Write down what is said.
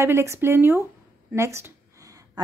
I will explain you next.